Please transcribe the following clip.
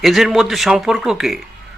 এদের মধ্যে সম্পর্ককে।